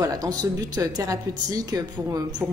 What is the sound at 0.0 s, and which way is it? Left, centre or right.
A woman's voice, right.